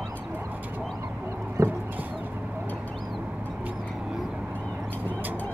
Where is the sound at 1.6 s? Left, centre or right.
Right.